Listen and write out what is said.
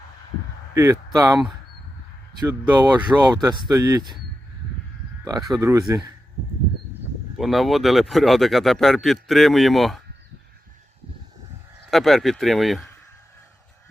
І там чудово жовте стоїть. Так що, друзі, понаводили порядок, а тепер підтримуємо. Тепер підтримую.